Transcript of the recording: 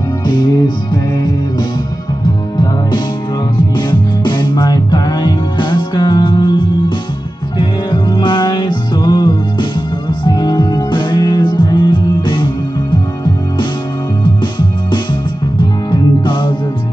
Is failing, the end draws near, and my time has come. Still my soul still sing praise ending. 10,000.